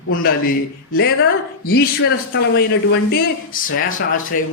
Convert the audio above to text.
ఉండాలి, లేదా ఈశ్వర స్థలమైనటువంటి శ్వాస ఆశ్రయం.